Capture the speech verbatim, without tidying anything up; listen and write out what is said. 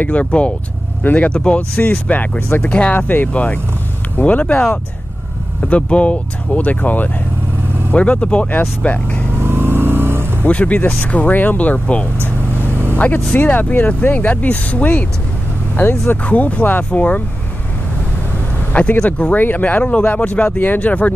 Regular Bolt. And then they got the Bolt C-Spec, which is like the cafe bike. What about the Bolt, what would they call it? What about the Bolt S-Spec, which would be the Scrambler Bolt? I could see that being a thing. That'd be sweet. I think this is a cool platform. I think it's a great, I mean, I don't know that much about the engine. I've heard